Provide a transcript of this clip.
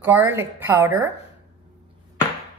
Garlic powder.